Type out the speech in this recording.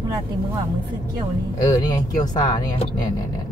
เวลาตีมือว่ามึงซื้อเกี้ยวนี่ เออ นี่ไง เกี๊ยวซ่า นี่ไง เนี่ย เนี่ย เนี่ย